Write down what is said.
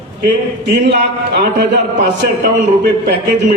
हे 3,08,558 रुपये पॅकेज.